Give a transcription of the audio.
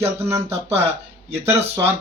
వెళ్తున్నాను తప్ప ఇతర స్వార్థ.